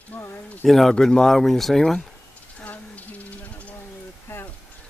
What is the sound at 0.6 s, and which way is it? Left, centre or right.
Speech, centre.